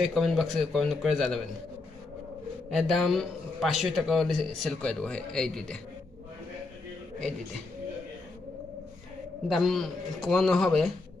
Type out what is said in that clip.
Comment বক্সে comment করে জানাবেন। এর দাম 500 টাকা হলে সেল করে দেবো। এই দুইটা দাম কমানো হবে।